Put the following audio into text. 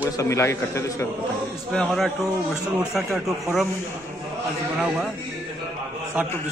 पूरा सब मिला के करते हैं तो इसका बताइए। इसमें हमारा तो वेस्टर्न उड़ीसा का तो फोरम आज बना हुआ 7।